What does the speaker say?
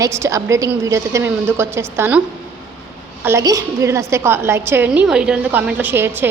Next updating video అయితే మేము ముందుకు వచ్చేస్తాను. అలాగే వీడియో నచ్చితే లైక్ చేయండి, వీడియోని కామెంట్లో షేర్ చేయండి.